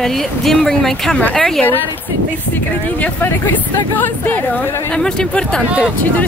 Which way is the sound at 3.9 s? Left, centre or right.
Left.